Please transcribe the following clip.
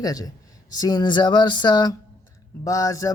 ঠিক আছে। সিন জাবার সা, বা।